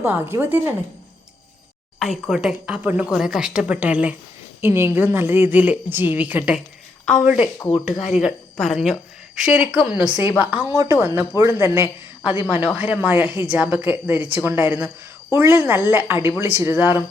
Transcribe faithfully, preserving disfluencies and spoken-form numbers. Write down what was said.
ഭാഗ്യവതി തന്നെയാണ്. ആയിക്കോട്ടെ, ആ പെണ്ണ് കുറേ കഷ്ടപ്പെട്ടല്ലേ, ഇനിയെങ്കിലും നല്ല രീതിയിൽ ജീവിക്കട്ടെ, അവളുടെ കൂട്ടുകാരികൾ പറഞ്ഞു. ശരിക്കും നുസൈബ അങ്ങോട്ട് വന്നപ്പോഴും തന്നെ അതിമനോഹരമായ ഹിജാബൊക്കെ ധരിച്ചുകൊണ്ടായിരുന്നു. ഉള്ളിൽ നല്ല അടിപൊളി ചുരിദാറും.